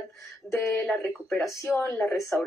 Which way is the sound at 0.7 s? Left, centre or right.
Centre.